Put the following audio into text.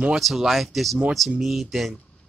More to life, there's more to me than